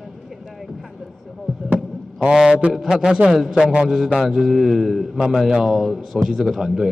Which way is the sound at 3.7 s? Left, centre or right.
Centre.